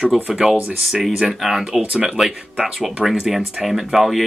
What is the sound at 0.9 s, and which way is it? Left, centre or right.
Speech, centre.